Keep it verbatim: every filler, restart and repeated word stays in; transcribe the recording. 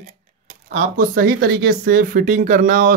आपको सही तरीके से फिटिंग करना और।